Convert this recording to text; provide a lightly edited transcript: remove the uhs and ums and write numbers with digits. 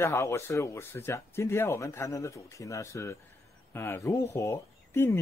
大家好，我是武十家。今天我们谈论的主题呢是，如何定。